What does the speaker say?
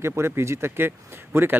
के पूरे पीजी तक के पूरे।